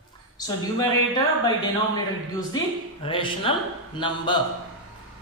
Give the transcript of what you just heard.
So numerator by denominator, it gives the rational number.